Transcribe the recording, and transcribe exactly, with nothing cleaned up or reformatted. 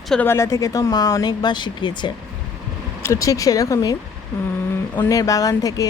ছোটোবেলা থেকে তো মা অনেকবার শিখিয়েছে, তো ঠিক সেরকমই অন্যের বাগান থেকে।